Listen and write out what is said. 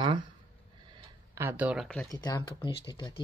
Adoră clătite, am făcut niște clătite.